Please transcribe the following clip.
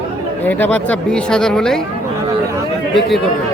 এটা বাচ্চা 20,000 হলেই বিক্রি করবে।